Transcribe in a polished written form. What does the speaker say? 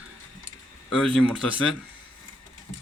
Öz yumurtası.